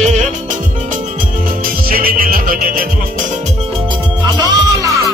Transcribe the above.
Shilingi lando nyenye duong'. Adola.